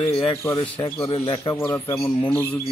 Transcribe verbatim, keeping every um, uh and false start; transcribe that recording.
এ করে সে করে, লেখাপড়া তেমন মনোযোগী।